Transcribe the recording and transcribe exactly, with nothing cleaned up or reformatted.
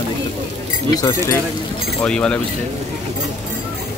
दूसरा स्टेक और ये वाला भी स्टेक।